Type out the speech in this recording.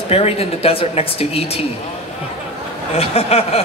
Buried in the desert next to E.T.